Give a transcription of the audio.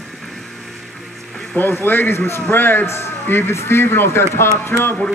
Both ladies with spreads. Even Steven off that top jump. What do